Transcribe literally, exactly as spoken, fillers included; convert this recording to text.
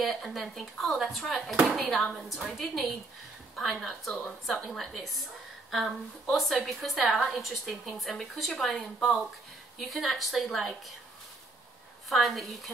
It and then think, oh, that's right, I did need almonds, or I did need pine nuts, or something like this. Um, also, because there are interesting things and because you're buying in bulk, you can actually like find that you can